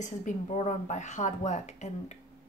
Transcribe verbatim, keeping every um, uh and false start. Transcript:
This has been brought on by hard work and